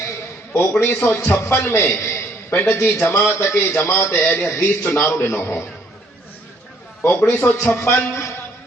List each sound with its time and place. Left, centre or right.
0.5 s a man's voice: left
1.8 s a sound: left
2.8 s a man's voice: left
7.0 s a man's voice: left